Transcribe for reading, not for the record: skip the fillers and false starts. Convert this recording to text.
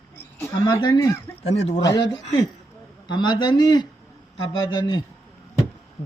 அம்மா தண்ணி. தண்ணி எடுத்து போடுறா. ஐயா தண்ணி, அம்மா தண்ணி, அப்பா தண்ணி.